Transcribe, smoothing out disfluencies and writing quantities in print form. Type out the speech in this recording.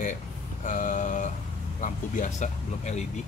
lampu biasa, belum LED.